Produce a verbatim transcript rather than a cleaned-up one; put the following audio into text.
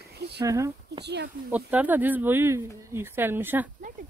Hı hı. Hiç yapmıyor. Otlar da diz boyu yükselmiş ha. Nerede?